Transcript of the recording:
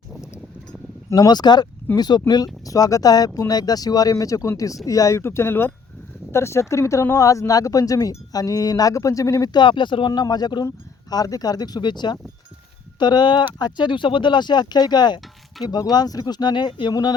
नमस्कार, मी स्वप्नील. स्वागत आहे पुन्हा एकदा शिवार MH 29 या यूट्यूब चॅनलवर. तर शेतकरी मित्रांनो, आज नागपंचमी आणि नागपंचमीनिमित्त आपल्या सर्वांना माझ्याकडून हार्दिक हार्दिक शुभेच्छा. तर आजच्या दिवसाबद्दल अशी आख्यायिका आहे की भगवान श्रीकृष्णाने यमुना.